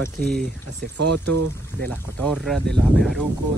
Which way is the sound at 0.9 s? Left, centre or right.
Right.